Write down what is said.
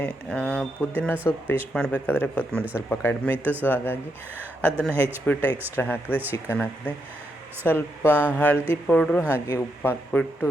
ಪುದೀನ ಸೊಪ್ಪು ಪೇಸ್ಟ್ ಮಾಡಬೇಕಾದ್ರೆ ಕೊತ್ತಂಬರಿ ಸ್ವಲ್ಪ ಕಡಿಮೆ ಇತ್ತು. ಸೊ ಹಾಗಾಗಿ ಅದನ್ನು ಹೆಚ್ಚಿಬಿಟ್ಟು ಎಕ್ಸ್ಟ್ರಾ ಹಾಕಿದೆ. ಚಿಕನ್ ಹಾಕಿದೆ, ಸ್ವಲ್ಪ ಹಳದಿ ಪೌಡ್ರು ಹಾಗೆ ಉಪ್ಪು ಹಾಕ್ಬಿಟ್ಟು.